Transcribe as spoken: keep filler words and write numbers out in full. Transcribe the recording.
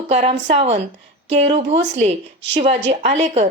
Tukaram Sawant, Keru Bhosale, Shivaji Alekar.